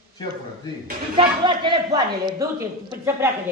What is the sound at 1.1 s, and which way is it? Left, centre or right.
A man's voice, centre.